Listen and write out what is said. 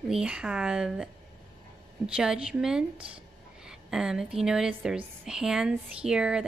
We have Judgment. If you notice, there's hands here.